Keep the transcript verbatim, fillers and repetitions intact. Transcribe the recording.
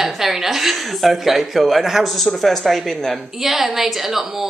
Very nervous. Okay, cool. And how's the sort of first day been then? Yeah, it made it a lot more.